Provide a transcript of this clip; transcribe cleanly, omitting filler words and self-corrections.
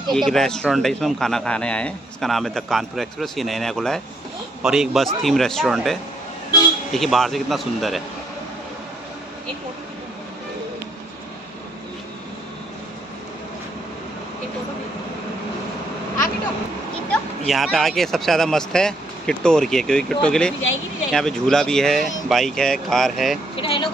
ये एक रेस्टोरेंट है, इसमें हम खाना खाने आए हैं। इसका नाम है the Kanpur express. ये नया नया खुला है और एक बस थीम रेस्टोरेंट है। देखिए बाहर से कितना सुंदर है। यहाँ पे आके सबसे ज़्यादा मस्त है किट्टो और की है, क्योंकि किट्टो के लिए यहाँ पे झूला भी है, बाइक है, कार है।